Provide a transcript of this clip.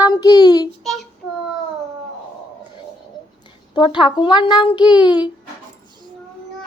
নাম কি? তোমার ঠাকুমার নাম কি?